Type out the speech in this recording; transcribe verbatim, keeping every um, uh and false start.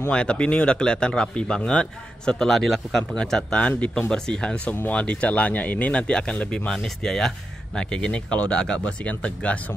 Semua ya, tapi ini udah kelihatan rapi banget setelah dilakukan pengecatan, di pembersihan semua di celahnya ini nanti akan lebih manis dia ya. Nah, kayak gini kalau udah agak bersih kan tegas semua.